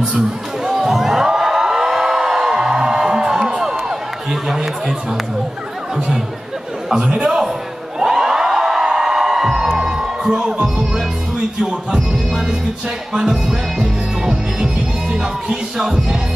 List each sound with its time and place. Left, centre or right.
0.7 s a sound: centre
4.3 s chatter: centre
6.9 s a man's voice: centre
8.0 s music: centre
11.3 s speech: centre
13.1 s music: centre